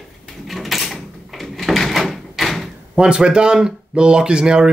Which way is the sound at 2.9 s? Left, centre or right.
Right.